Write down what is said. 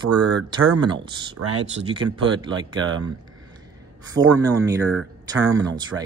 For terminals, right? So you can put like 4 millimeter terminals right